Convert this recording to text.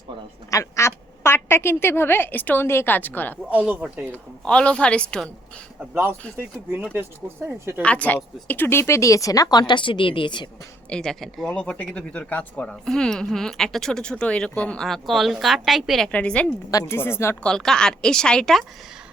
করা আছে। আর পাটটা কিন্তু এভাবে স্টোন দিয়ে কাজ করা। অল ওভারটা এরকম। All over stone. আর ব্লাউজ পিসটা একটু ভিন্ন টেস্ট করছে, সেটা ব্লাউজ পিস। একটু ডিপে দিয়েছে না, কন্ট্রাস্টে দিয়ে দিয়েছে। এই দেখেন। অল ওভারটা কিন্তু ভিতরে কাজ করা আছে। হুম হুম একটা ছোট ছোট এরকম কলকা টাইপের একটা design, but this is not কলকা। আর এই শাড়িটা।